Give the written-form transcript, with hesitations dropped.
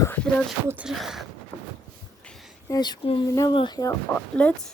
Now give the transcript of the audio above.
Birazcık otur. Ya şu kombine bak ya, atlet.